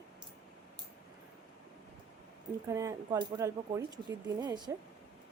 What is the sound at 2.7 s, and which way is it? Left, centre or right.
A woman's voice, centre.